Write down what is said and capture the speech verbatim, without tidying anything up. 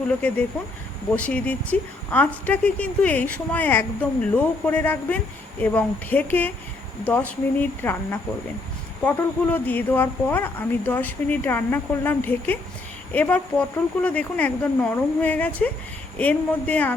গুলোকে দেখুন বসিয়ে দিচ্ছি। আঁচটাকে কিন্তু এই সময় একদম লো করে রাখবেন এবং ঢেকে দশ মিনিট রান্না করবেন। পটলগুলো দিয়ে দেওয়ার পর আমি দশ মিনিট রান্না করলাম ঢেকে। এবার পটলগুলো দেখুন একদম নরম হয়ে গেছে। এর মধ্যে।